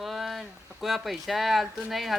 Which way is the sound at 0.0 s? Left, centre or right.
Centre.